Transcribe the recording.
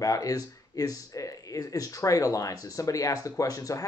About is trade alliances. Somebody asked the question, so how